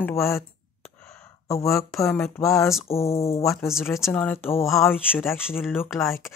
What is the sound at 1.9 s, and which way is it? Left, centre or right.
Speech, centre.